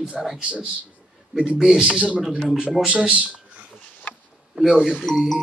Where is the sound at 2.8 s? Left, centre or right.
Right.